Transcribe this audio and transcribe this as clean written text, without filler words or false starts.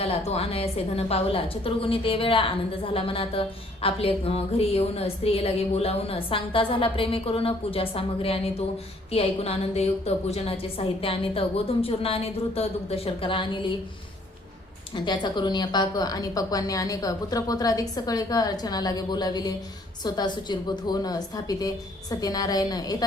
तो अनायासे धन पावला. चतुर्गुणी ते वेळा आनंद झाला मनात. आपले घरी येऊन स्त्रिये लागे बोलावून सांगता झाला प्रेमे करून पूजा सामग्री आणि तो ती ऐकून आनंदयुक्त पूजनाचे साहित्य आणि गोधूम चूर्ण आणि धृत दुग्ध शर्करा आणली. त्याचा करून या पाक आणि पक्वान्ने अनेक पुत्रपौत्राधिक सकळिक अर्चना लागे बोलाविले. स्वतः सुचिरभूत होऊन स्थापिते सत्यनारायण येता.